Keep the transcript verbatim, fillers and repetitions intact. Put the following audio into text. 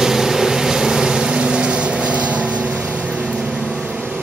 (no speech)